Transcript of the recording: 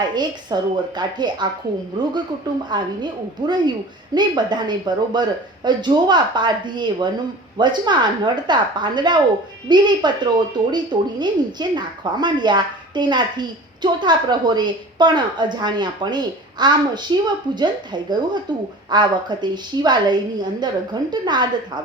એક સરોવર કાંઠે આખું મૃગ કુટુંબ આવીને ઊભું રહ્યું ને બધાને બરોબર જોવા પારધીએ વચમાં નડતા પાંદડાઓ, બીલીપત્રો તોડી તોડીને નીચે નાખવા માંડ્યા. તેનાથી ચોથા પ્રહોરે પણ અજાણ્યાપણે આમ શિવ પૂજન થઈ ગયું હતું. આ વખતે શિવાલયની અંદર ઘંટનાદ થવા.